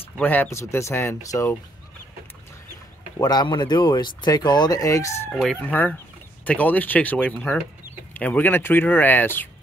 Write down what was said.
What happens with this hen. So what I'm gonna do is take all the eggs away from her, take all these chicks away from her, and we're gonna treat her as